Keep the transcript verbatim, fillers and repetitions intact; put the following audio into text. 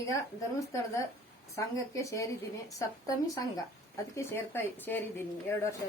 ಈಗ ಧರ್ಮಸ್ಥಳದ ಸಂಘಕ್ಕೆ ಸೇರಿದ್ದೀನಿ, ಸಪ್ತಮಿ ಸಂಘ, ಅದಕ್ಕೆ ಸೇರ್ತಾ ಸೇರಿದ್ದೀನಿ ಎರಡು ವರ್ಷ.